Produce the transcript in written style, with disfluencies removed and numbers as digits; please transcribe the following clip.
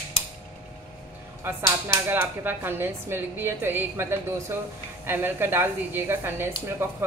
और साथ में अगर आपके पास कंडेंस मिल्क भी है तो एक मतलब 200 ml का डाल दीजिएगा कंडेंस मिल्क। और।